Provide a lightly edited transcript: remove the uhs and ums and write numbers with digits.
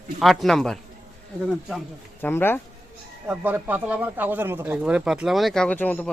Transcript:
8 number. এই দেখেন চামচা। চামড়া একবারে পাতলা, মানে কাগজের মতো। একবারে পাতলা, মানে কাগজের মতো।